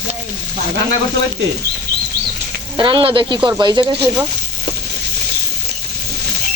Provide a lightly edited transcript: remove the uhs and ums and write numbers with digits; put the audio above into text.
রান্না করতে পারতে? রান্না দিয়ে কি করবা, এই জায়গায় খাইবা।